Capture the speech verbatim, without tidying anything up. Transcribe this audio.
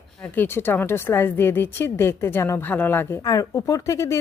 আর কিছু tomato slice দিয়ে দিচ্ছি, দেখতে যেন ভালো লাগে। আর উপর থেকে দিয়ে।